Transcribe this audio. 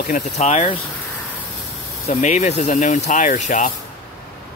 Looking at the tires. So Mavis is a known tire shop.